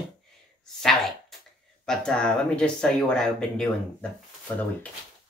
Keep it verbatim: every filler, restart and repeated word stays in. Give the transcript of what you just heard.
Sorry. But uh, let me just tell you what I've been doing the, for the week.